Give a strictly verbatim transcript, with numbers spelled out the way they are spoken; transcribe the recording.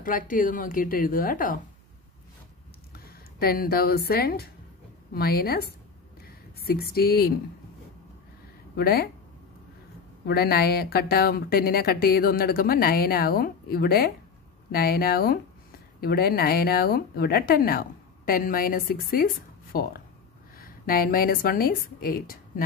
Subtract ചെയ്ത് നോക്കിയിട്ട് എഴുതുക കേട്ടോ. Ten thousand minus sixteen. ഇവിടെ ഇവിടെ നയൻ കട്ടാകും. ടെന്നിനെ കട്ട് ചെയ്ത് ഒന്നെടുക്കുമ്പോൾ നയനാകും. ഇവിടെ നയനാകും, ഇവിടെ നയനാകും, ഇവിടെ ടെൻ ആകും. Ten minus six is four, nine minus one is eight.